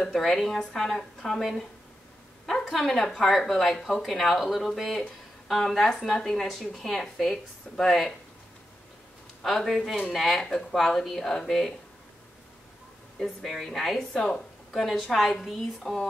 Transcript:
The threading is kind of coming, not coming apart, but like poking out a little bit. That's nothing that you can't fix, but other than that, the quality of it is very nice. So I'm gonna try these on.